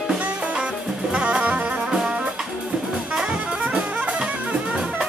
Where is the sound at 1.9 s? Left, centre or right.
Centre.